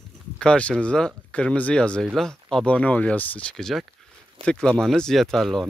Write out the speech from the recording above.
Karşınıza kırmızı yazıyla abone ol yazısı çıkacak. Tıklamanız yeterli ona.